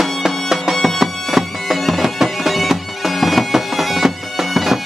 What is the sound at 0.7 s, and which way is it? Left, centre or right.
Music, centre.